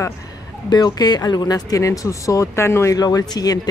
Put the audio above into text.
Veo que algunas tienen su sótano y luego el siguiente